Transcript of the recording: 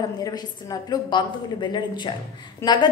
నిర్వహిస్తున్నట్లు బంధువులు వెల్లడించారు. నగదు.